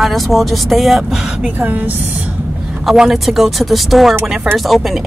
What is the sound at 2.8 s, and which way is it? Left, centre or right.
Speech, centre.